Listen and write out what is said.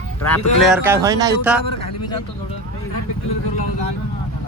Traffic clear काय होय ना इथं? खाली मी जातो थोडं. ट्रॅफिक क्लिअर करू लागलो.